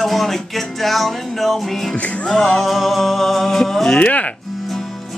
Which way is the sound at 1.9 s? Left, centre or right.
Left.